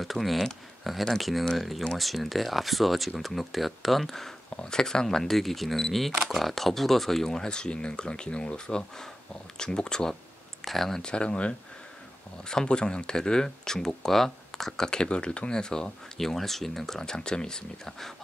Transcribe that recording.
통해 해당 기능을 이용할 수 있는데, 앞서 지금 등록되었던 색상 만들기 기능과 더불어서 이용을 할 수 있는 그런 기능으로서 중복 조합, 다양한 촬영을 선보정 형태를 중복과 각각 개별을 통해서 이용할 수 있는 그런 장점이 있습니다.